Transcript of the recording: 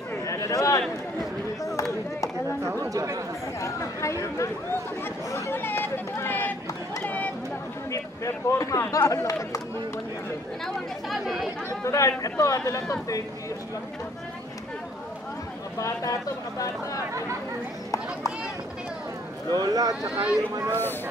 Yan na naman. Performance. Ito na, ito, ano lang to, 10 years lang to. Mga bata to, mga bata. Lola, tsaka yung ano.